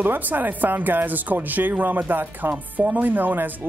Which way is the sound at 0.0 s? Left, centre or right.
Right.